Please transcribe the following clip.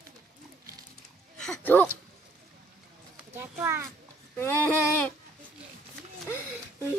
Tuh. Jatuh.